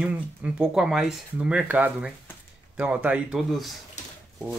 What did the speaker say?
Um pouco a mais no mercado, né? Então, ó, tá aí todos.